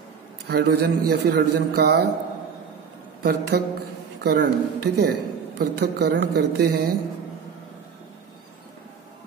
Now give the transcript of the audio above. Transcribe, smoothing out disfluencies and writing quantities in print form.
Hydrogen या फिर hydrogen का पृथक्करण, ठीक है, पृथक्करण करते हैं।